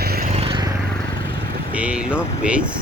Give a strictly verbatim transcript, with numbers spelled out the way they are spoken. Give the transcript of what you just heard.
এই হলো পেজ।